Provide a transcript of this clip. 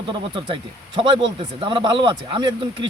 17 বছর চাইতে সবাই বলতেছে যে আমরা ভালো আছি। আমি একজন কৃষক।